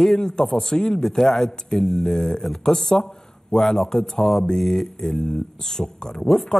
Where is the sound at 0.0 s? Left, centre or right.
Centre.